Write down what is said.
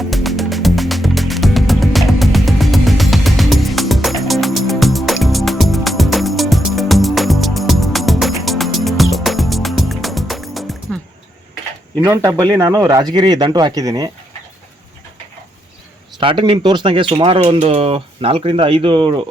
ಇನ್ನೊಂದು ಟಬ್ಬಲ್ಲಿ ನಾನು ರಾಜಗಿರಿ ದಂಟು ಹಾಕಿದ್ದೀನಿ. ಸ್ಟಾರ್ಟಿಂಗ್ ನಿಮ್ಗೆ ತೋರಿಸ್ದಂಗೆ ಸುಮಾರು ಒಂದು 4ರಿಂದ 5.